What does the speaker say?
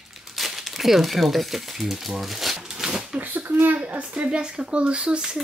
Filtru, Un fel de filtru are. Am crezut că mi-a trebuiască acolo sus.